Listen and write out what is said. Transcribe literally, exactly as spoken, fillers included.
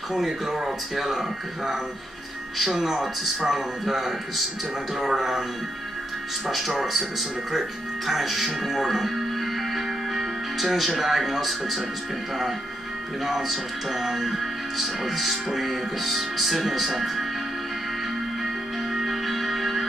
Cónaí go leor áiteacha eile ach seo an áit is fearr liom a bheith agus déanaim go leor spaisteoireachta agus na cnoic. Taitníonn sé sin go mór liom. Déanann sé d'aigne oscailte agus bíonn bíonn an-sórt spraoi agus suaimhneas agat.